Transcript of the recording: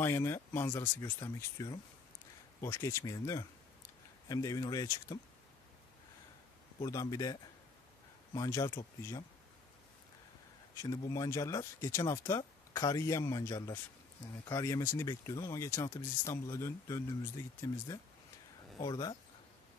Yanı manzarası göstermek istiyorum. Boş geçmeyelim, değil mi? Hem de evin oraya çıktım. Buradan bir de mancar toplayacağım. Şimdi bu mancarlar geçen hafta kar yiyen mancarlar. Yani kar yemesini bekliyordum ama geçen hafta biz İstanbul'a döndüğümüzde, gittiğimizde orada